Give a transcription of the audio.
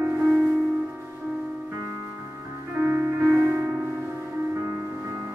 (no speech)